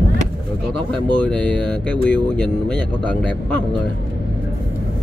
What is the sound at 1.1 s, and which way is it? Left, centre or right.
Speech, centre.